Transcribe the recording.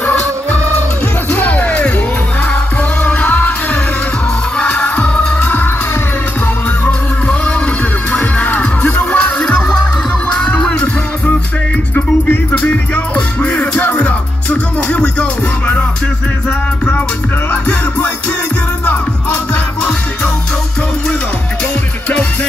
Let's go. You know what? You know what? You know what? The way the size of the stage, the movie, the video, we're here to tear it up. So come on, here we go. Pump it up. This is high power stuff. Get a play, can't get enough of that funky go, go, go rhythm. You want it to go.